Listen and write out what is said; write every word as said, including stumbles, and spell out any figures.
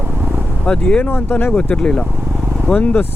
ಅದೇನು ಅಂತಲೇ ಗೊತ್ತಿರಲಿಲ್ಲ. ಒಂದು.